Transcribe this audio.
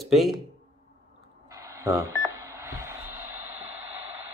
B. ها.